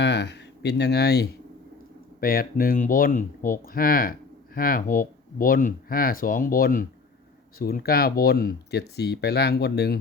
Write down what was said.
เป็นยังไง 81 บน 65 56 บน 52 บน 09 บน 74 ไปล่างงวดหนึ่ง